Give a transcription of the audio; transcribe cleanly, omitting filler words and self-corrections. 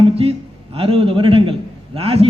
60 வருடங்கள் ராசி.